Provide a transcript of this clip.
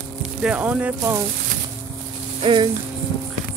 They're on their phone. And